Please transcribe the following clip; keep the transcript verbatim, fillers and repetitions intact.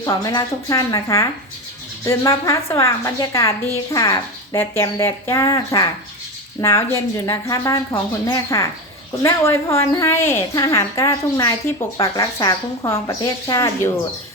ของแม่รักทุกท่านนะคะ ตื่นมาพักสว่างบรรยากาศดีค่ะ แดดแจ่มแดดจ้าค่ะ หนาวเย็นอยู่นะคะบ้านของคุณแม่ค่ะ คุณแม่อวยพรให้ทหารกล้าทุ่งนายที่ปกปักรักษาคุ้มครองประเทศชาติอยู่